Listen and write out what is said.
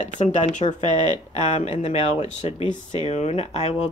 Some DentureFit in the mail, which should be soon. I will